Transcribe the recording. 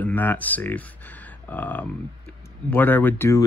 Not safe. What I would do